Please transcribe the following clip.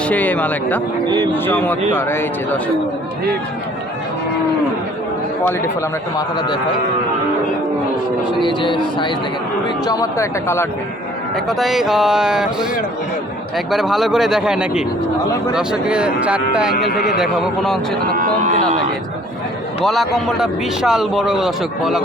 সেই মাল একটা চমৎকার। এই যে দর্শক, কোয়ালিটি ফুল। আমরা একটু মাথাটা দেখাই দর্শক, এই যে সাইজ দেখেন, খুবই চমৎকার একটা কালার। এক কথায় একবারে ভালো করে দেখায় নাকি দর্শককে, চারটা অ্যাঙ্গেল থেকে দেখাবো, কোনো অংশে কোনো কমতি না থাকে। গলা কম্বলটা বিশাল বড় দর্শক, গলা।